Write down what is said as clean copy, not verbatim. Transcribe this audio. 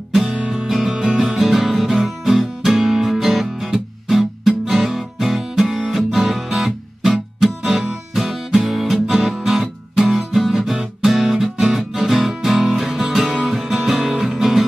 (no speech)